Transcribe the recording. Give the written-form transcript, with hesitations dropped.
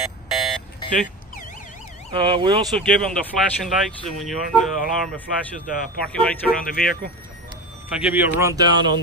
Okay. We also give them the flashing lights, and when you on the alarm, it flashes the parking lights around the vehicle. If I give you a rundown on